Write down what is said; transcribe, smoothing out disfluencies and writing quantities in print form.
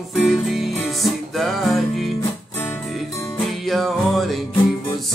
Felicidade, desde a hora em que você.